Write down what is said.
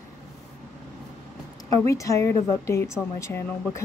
Are we tired of updates on my channel?